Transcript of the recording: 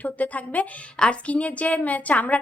হতে থাকবে। আর স্কিনের যে চামড়ার।